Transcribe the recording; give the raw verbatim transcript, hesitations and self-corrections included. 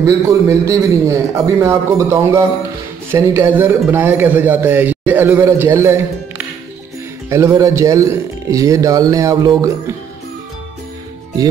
बिल्कुल मिलती भी नहीं है। अभी मैं आपको बताऊंगा सैनिटाइज़र बनाया कैसे जाता है। ये aloe vera gel है, aloe vera gel ये डाल लें आप लोग। ये।